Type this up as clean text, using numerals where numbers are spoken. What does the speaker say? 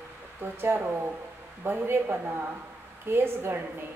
त्वचारोग, बहिरेपणा, केस गळणे.